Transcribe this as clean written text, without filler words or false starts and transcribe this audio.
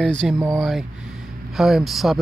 In my home suburb.